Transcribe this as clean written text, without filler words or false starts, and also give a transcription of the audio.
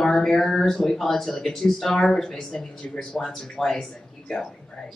Mariners, what we call it, to like a 2-star, which basically means you risk once or twice and keep going, right?